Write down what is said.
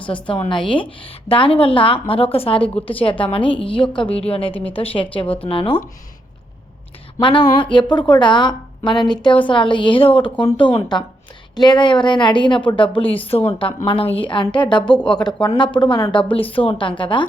వస్తూ ఉన్నాయి. దానివల్ల మరొకసారి గుర్తు చేద్దామని ఈ యొక్క వీడియో అనేది మీతో షేర్ చేయబోతున్నాను. మనం ఎప్పుడు కూడా మన నిత్యావసరాలు ఏదో ఒకటి కొంటూ ఉంటాం, లేదా ఎవరైనా అడిగినప్పుడు డబ్బులు ఇస్తూ ఉంటాం. మనం అంటే డబ్బు ఒకటి కొన్నప్పుడు మనం డబ్బులు ఇస్తూ ఉంటాం కదా.